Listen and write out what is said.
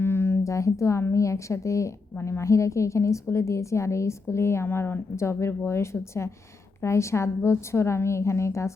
যেহেতু আমি একসাথে মানে মাহিরাকে এখানে স্কুলে দিয়েছি, আর এই স্কুলে আমার জবের বয়স হচ্ছে প্রায় 7 বছর আমি এখানে কাজ।